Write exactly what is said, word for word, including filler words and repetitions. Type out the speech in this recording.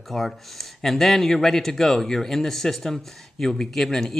Card. And then you're ready to go. You're in the system. You'll be given an